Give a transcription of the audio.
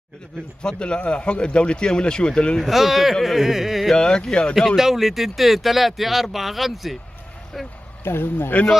تفضل حق الدولتين ولا شو انت؟ يا دولة، تنتين، ثلاثة، أربعة، خمسة. انه.